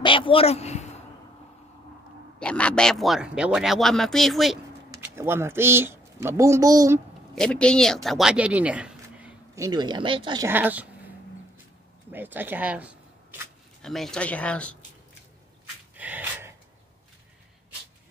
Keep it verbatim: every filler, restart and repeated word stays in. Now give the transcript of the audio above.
Bath water. That my bath water. That what I wash my fish with. I wash my fish, my boom boom, everything else. I wash that in there. Anyway, I'm at Sasha house. I'm at Sasha house. I'm at Sasha house.